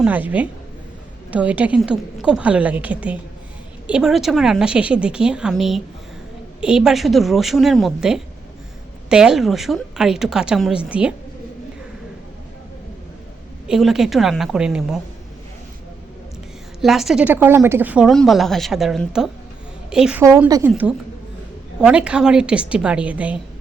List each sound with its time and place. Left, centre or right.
0.0 s a woman's voice: centre
13.7 s a woman's voice: centre
16.8 s a woman's voice: centre